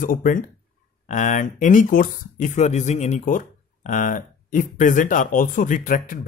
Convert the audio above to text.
Opened, and any cores, if you are using any core, if present, are also retracted.